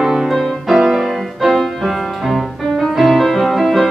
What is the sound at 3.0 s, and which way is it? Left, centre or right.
Music, centre.